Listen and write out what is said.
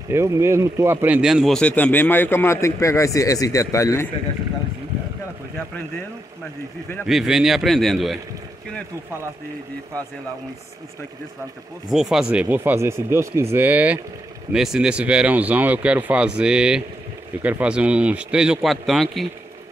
Eu mesmo tô aprendendo, você também, mas o camarada tem que pegar esses detalhes, né? Pegar esses detalhes, é aquela coisa, é aprendendo, mas vivendo e aprendendo. Vivendo e aprendendo, é. Que nem tu falaste de fazer lá uns tanques desses lá no teu poço? Vou fazer, se Deus quiser, nesse verãozão eu quero fazer uns 3 ou 4 tanques.